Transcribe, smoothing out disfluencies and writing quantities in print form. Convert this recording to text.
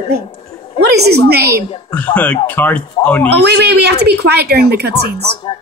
What is his name? Carth Onasi. Oh, wait, we have to be quiet during the cutscenes.